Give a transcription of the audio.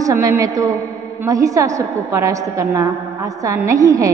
समय में तो महिषासुर को परास्त करना आसान नहीं है।